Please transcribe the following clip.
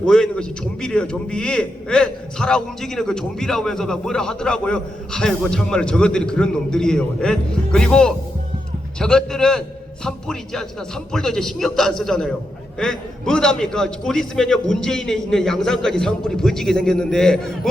모여있는 것이 좀비래요, 좀비. 예? 살아 움직이는 그 좀비라고 해서 막 뭐라 하더라고요. 아이고 참말로 저것들이 그런 놈들이에요. 예? 그리고 저것들은 산불 있지 않습니까? 산불도 이제 신경도 안 쓰잖아요. 예? 뭐답니까? 곧 있으면요 문재인에 있는 양산까지 산불이 번지게 생겼는데.